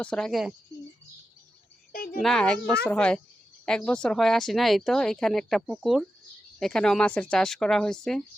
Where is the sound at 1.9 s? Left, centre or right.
Left.